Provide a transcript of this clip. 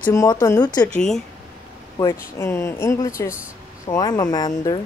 Zumoto no Tsuchi, which in English is Salamander.